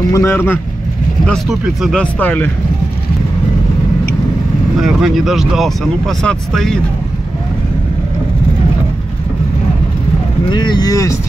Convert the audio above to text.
Мы, наверное, до ступицы достали. Наверное, не дождался. Ну, Пассат стоит. Не есть.